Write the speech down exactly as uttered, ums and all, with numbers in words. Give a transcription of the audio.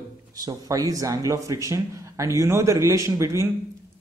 So phi is angle of friction, and you know the relation between